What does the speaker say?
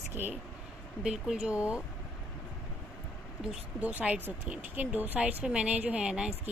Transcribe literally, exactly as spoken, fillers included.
इसके बिल्कुल जो दो, दो साइड्स होती हैं, ठीक है, दो साइड्स पे मैंने जो है ना इसकी।